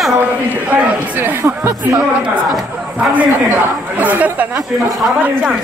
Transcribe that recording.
金曜日から3連戦があります。週末3連戦。